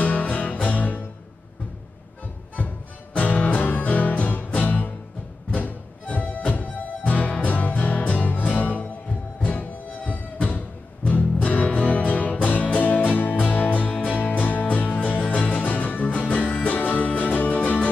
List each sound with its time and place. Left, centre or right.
0.0 s music: left
3.1 s music: left